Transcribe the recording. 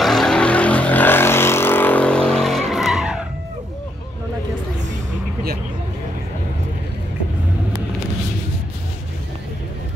Yeah.